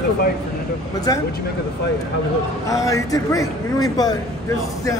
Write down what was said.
The fight, Fernando. What's that? What'd you make of the fight and how he looked? He did great, you know what I mean? But there's